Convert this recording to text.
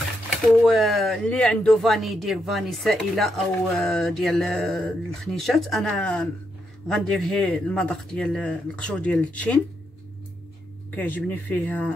واللي عنده vanille يدير vanille سائله أو ديال الخنيشات. أنا غندير هي المذاق ديال القشور ديال التشين، كيعجبني فيها.